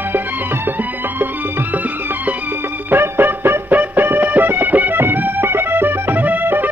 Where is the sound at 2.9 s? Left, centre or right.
Right.